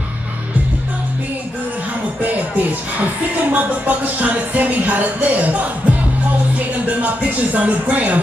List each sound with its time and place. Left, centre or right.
2.2 s music: right